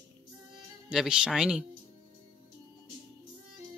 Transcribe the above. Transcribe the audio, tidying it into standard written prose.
Very shiny.